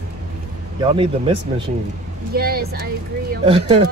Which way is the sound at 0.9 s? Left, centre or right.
Centre.